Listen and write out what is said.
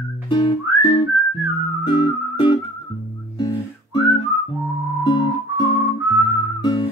(no speech)